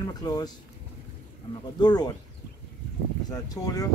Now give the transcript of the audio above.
My clothes. I'm gonna do road. As I told you.